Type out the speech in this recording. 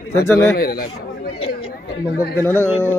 ꯁꯤꯗ ꯆꯪꯉꯦ꯫ ꯀꯩꯅꯣꯅ꯫